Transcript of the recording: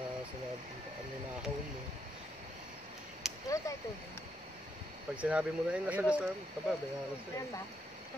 Sinabi, ano nakaw mo. Meron tayo tubig. Pag sinabi mo na, ay, nasa gasam, pababayaran sa'yo. Meron ba?